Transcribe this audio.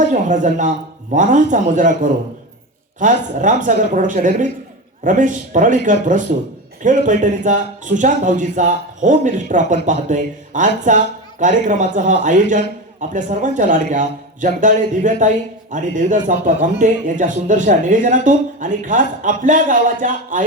महाराजांना मानाचा मुजरा करून खास रामसागर प्रोडक्शन निर्मित रमेश परळीकर प्रस्तुत खेळ पैठणीचा सुशांत भाऊजीचा होम मिनिस्टर आपण पाहतोय. आजचा कार्यक्रमाचा हा आयोजन आपल्या सर्वांच्या लाडक्या जगदाळे दिव्याताई आणि देवदास आप्पा कमटे यांच्या सुंदरशा नियोजनातून आणि खास आपल्या गावाच्या.